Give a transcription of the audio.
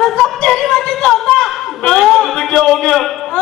सब तेरी वजह से होता। मेरी वजह से क्या हो गया?